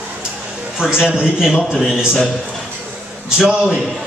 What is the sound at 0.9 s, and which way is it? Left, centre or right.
Speech, centre.